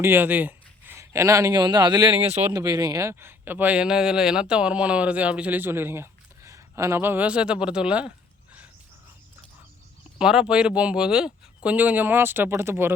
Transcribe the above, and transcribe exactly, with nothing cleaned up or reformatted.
முடியாது. ஏன்னா நீங்கள் வந்து அதிலே நீங்கள் சோர்ந்து போயிடுவீங்க. எப்பா என்ன இதில் என்னத்த வருமானம் வருது அப்படி சொல்லி சொல்லிடுவீங்க. அதனால் விவசாயத்தை பொறுத்தவரை மரப்பயிர் போகும்போது கொஞ்சம் கொஞ்சமாக ஸ்டெப் எடுத்து போகிறது.